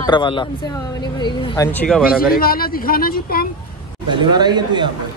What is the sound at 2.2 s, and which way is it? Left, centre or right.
Speech, left.